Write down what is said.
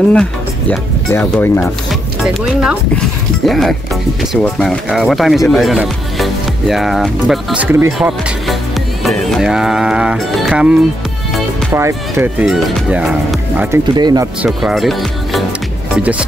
Yeah, they are going now. They're going now? Yeah, it's work now. What time is it? I don't know. Yeah, but it's gonna be hot. Yeah, come 5:30. Yeah, I think today not so crowded. We just